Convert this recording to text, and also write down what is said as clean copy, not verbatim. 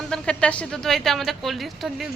খেতে আসছে দুধ বাড়িতে, আমাদের cold drinks told drinks.